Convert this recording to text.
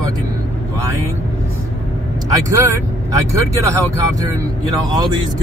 Fucking lying. I could get a helicopter and, you know, all these